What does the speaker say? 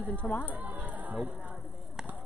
Even tomorrow. Nope.